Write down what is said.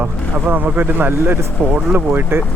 അപ്പോൾ നമുക്കൊരു നല്ലൊരു സ്പോട്ടിൽ പോയിട്ട്.